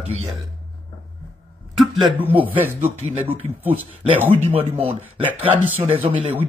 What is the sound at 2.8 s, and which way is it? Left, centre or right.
Speech, right.